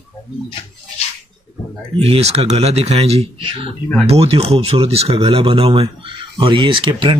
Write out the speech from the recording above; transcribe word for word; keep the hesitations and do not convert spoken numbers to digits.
ये इसका गला दिखाएं जी, बहुत ही खूबसूरत इसका गला बना हुआ है। और ये इसके प्रिंट।